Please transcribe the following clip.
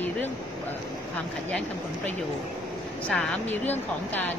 เรื่อง ความขัดแย้งทางผลประโยชน์ 3 มีเรื่องของการ